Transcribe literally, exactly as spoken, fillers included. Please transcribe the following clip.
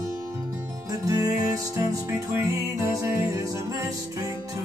The distance between us is a mystery to